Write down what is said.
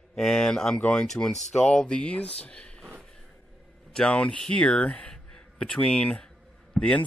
And I'm going to install these down here between the